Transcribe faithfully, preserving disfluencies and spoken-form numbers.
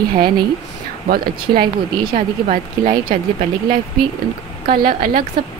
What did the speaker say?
है नहीं, बहुत अच्छी लाइफ होती है शादी के बाद की लाइफ। शादी से पहले की लाइफ भी का अलग अलग सब।